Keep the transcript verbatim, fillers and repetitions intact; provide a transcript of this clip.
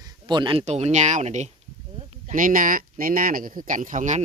ป่นอันโตมันยาวน่ะดิ เออคือกัน ในนาในนาน่ะก็คือกันเข้างาน